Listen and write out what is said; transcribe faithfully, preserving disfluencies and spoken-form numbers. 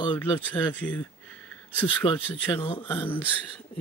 I would love to have you subscribe to the channel and